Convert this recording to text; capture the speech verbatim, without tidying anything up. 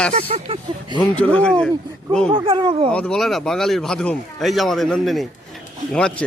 ঘুম চলে এসেছে, ঘুম। আমাদের বলে না বাঙালির ভাত ঘুম। এই যে আমাদের নন্দিনী ঘুমাচ্ছে।